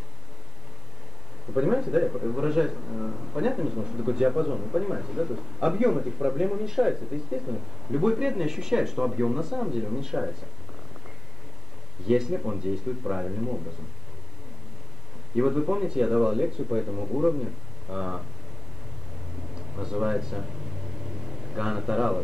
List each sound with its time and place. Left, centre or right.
1.6 s a man's voice: right
3.3 s a man's voice: centre
12.0 s speech: centre
12.8 s a man's voice: centre
15.5 s a man's voice: centre
17.8 s speech: right
19.7 s a man's voice: right
21.0 s a sound: centre